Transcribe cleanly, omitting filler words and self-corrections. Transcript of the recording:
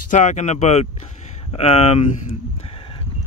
Talking about.